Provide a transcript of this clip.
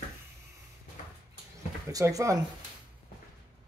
Looks like fun.